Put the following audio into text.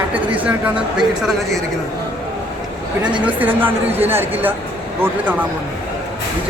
കാറ്റഗറീസിനായിട്ടാണ് Venkit sir അങ്ങനെ ചെയ്തിരിക്കുന്നത്. പിന്നെ നിങ്ങൾ സ്ഥിരം കാണുന്നൊരു വിജയനായിരിക്കില്ല റോട്ടിൽ കാണാൻ പോകുന്നത്. വിജയ്.